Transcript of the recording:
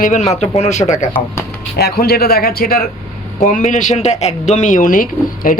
নেবেন মাত্র 1500 টাকা। এখন যেটা দেখাচ্ছি এটার কম্বিনেশনটা একদমই ইউনিক। এটা।